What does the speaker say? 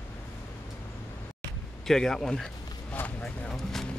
Okay, I got one on right now.